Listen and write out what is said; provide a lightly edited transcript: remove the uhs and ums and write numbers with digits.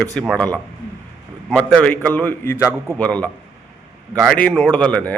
FC ಮಾಡಲ್ಲ, ಮತ್ತೆ vehicle ಈ ಜಾಗಕ್ಕೂ ಬರಲ್ಲ. ಗಾಡಿ ನೋಡ್ದಲ್ಲೇ.